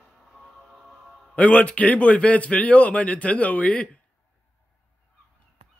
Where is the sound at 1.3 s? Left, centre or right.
Left.